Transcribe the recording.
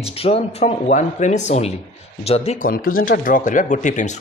Drawn from one premise only. ଯଦି କନକ୍ଲୁଜନଟା draw କରିବା ଗୋଟିଏ ପ୍ରେମିସ୍।